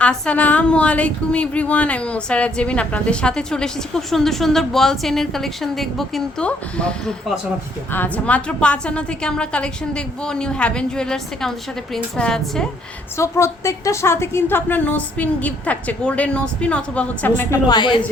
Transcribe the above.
আসসালামু আলাইকুম এভরিওয়ান, আমি মোসারাত জেবিন আপনাদের সাথে চলে এসেছি। খুব সুন্দর সুন্দর বল চেনের কালেকশন দেখবো কিন্তু। মাত্র 5 আনা থেকে। আচ্ছা, মাত্র 5 আনা থেকে আমরা কালেকশন দেখবো new haven jewellers থেকে। আমাদের সাথে প্রিন্স ভাই আছে। সো প্রত্যেকটার সাথে কিন্তু আপনার nose pin gift থাকছে, golden nose pin অথবা হচ্ছে আপনার একটা পায়ের।